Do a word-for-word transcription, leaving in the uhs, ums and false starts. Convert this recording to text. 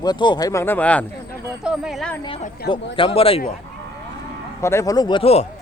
เบอร์โทรไผมักน้ำอ่าน เบอร์โทรไม่เล่าแน่ขอจำ บ่จำบ่ได้บ่ พอได้พอลูกเบอร์โทร